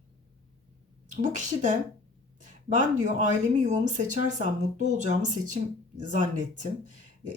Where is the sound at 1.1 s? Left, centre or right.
Right.